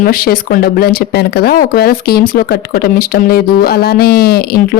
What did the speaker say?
Invest చేసుకోండి డబ్బులు అని చెప్పాను కదా. ఒకవేళ స్కీమ్స్లో కట్టుకోవటం ఇష్టం లేదు, అలానే ఇంట్లో